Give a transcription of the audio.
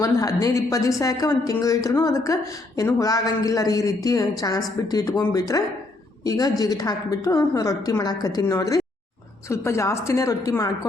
ಒಂದು 15-20 ದಿವಸ ಯಾಕೆ, ಒಂದು ತಿಂಗಳು ಇಟ್ರು ಅದಕ್ಕೆ ಏನು ಹುಳ ಆಗಂಗಿಲ್ಲ ರೀ. ಈ ರೀತಿ ಚಾಣಸ್ಬಿಟ್ಟು ಇಟ್ಕೊಂಡ್ಬಿಟ್ರೆ. ಈಗ ಜಿಗಿಟ್ ಹಾಕಿಬಿಟ್ಟು ರೊಟ್ಟಿ ಮಾಡಾಕತ್ತೀನಿ ನೋಡ್ರಿ. ಸ್ವಲ್ಪ ಜಾಸ್ತಿನೇ ರೊಟ್ಟಿ ಮಾಡ್ಕೊಂಡು.